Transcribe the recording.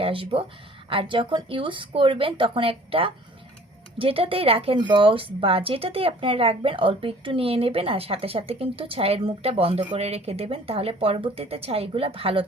আসবো। আর যখন ইউজ করবেন তখন একটা যেটাতেই রাখেন বক্স বা যেটাতেই আপনারা রাখবেন অল্প একটু নিয়ে নেবেন, আর সাথে সাথে কিন্তু ছাইয়ের মুখটা বন্ধ করে রেখে দেবেন, তাহলে পরবর্তীতে ছাইগুলো ভালো।